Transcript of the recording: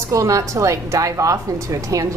School not to like dive off into a tangent.